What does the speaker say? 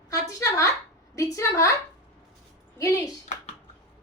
খাচ্ছিস না ভাত? দিচ্ছি না ভাত? গেলিস।